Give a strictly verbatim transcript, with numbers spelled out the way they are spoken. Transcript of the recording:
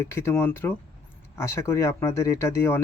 পরীক্ষিত মন্ত্র। আশা করি আপনাদের এটা দিয়ে অনেক।